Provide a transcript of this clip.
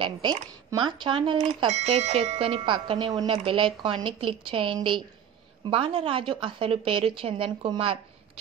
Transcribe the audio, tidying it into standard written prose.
అంటే మా ఛానల్ని సబ్స్క్రైబ్ చేసుకొని పక్కనే ఉన్న బెల్ ఐకాన్ని క్లిక్ చేయండి. బాలరాజు అసలు పేరు చందన్ కుమార్.